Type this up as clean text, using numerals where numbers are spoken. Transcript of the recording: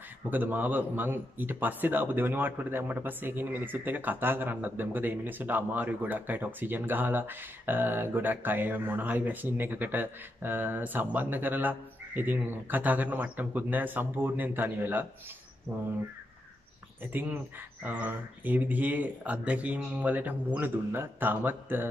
මොකද මාව මං ඊට පස්සේ දාපු දෙවෙනි වාට්ටුවට දැම්මට පස්සේ ඒකේ ඉන්න මිනිස්සුත් එක්ක කතා කරන්නත් බැහැ. මොකද මේ මිනිස්සුන්ට අමාරුයි, ගොඩක් අයට ඔක්සිජන් ගහලා, ගොඩක් අය මොන හරි මැෂින් එකකට සම්බන්ධ කරලා, ඉතින් කතා කරන මට්ටමකුත් නෑ, සම්පූර්ණයෙන් තනි වෙලා. ඉතින් ඒ විදිහේ අත්දැකීම් වලට මුහුණ දුන්නා. තාමත්.